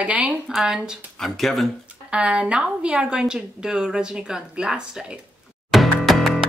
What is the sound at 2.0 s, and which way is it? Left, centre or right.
A woman's voice, right.